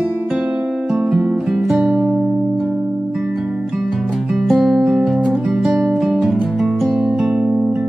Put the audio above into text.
(no speech)